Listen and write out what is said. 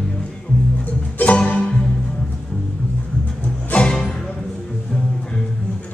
(no speech)